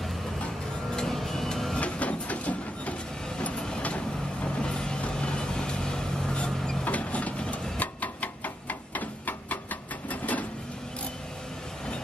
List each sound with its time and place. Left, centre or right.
0.9 s music: centre
1.8 s a sound: left
3.5 s vehicle: left
5.4 s vehicle: left
6.8 s vehicle: left
7.4 s printer: left
7.8 s hammer: left